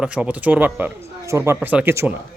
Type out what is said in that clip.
সব হচ্ছে চোর বাটপার, চোর বাটপার ছাড়া কিছু না।